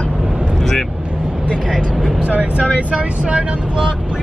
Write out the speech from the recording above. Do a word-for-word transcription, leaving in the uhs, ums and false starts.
Is him. Dickhead. Sorry, sorry, sorry, swearing on the vlog.